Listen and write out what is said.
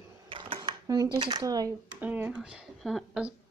Promiňte, že to.